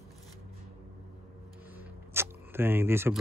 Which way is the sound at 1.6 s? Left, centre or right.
Centre.